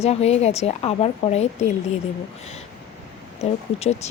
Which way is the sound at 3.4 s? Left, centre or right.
Left.